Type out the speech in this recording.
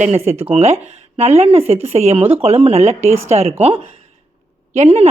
எண்ணெய் சேர்த்துக்கோங்க. நல்லெண்ணெய் சேர்த்து செய்யும் போது குழம்பு நல்லா டேஸ்ட்டாக இருக்கும். எண்ணெய்.